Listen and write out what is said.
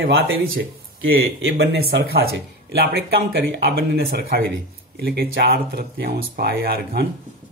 વાત એવી છે કે એ બંને સરખા છે, એટલે આપણે એક કામ કરીએ, આ બંનેને સરખાવી દઈએ. એટલે કે 4/3 પાઈ આર ઘન.